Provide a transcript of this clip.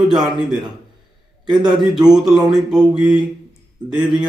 جان نہیں دینا۔ کہندا جی جوت لاؤنی پؤ گی دیویاں۔